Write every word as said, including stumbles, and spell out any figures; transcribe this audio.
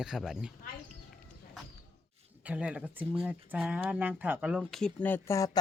ค่ะบัดนี้ แค่แล้วก็สิเมื่อจ้านางเถาก็ลงคลิปแน่จ้า。